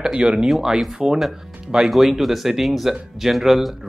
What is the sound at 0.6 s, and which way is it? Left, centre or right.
Speech, centre.